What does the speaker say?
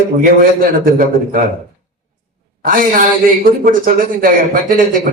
மிக உயர்ந்த இடத்திற்கு வந்திருக்கிறார். ஆகவே நான் இதை குறிப்பிட்டு சொல்வது இந்த பட்டியலத்தை.